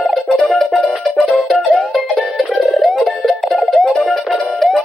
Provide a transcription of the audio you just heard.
(no speech)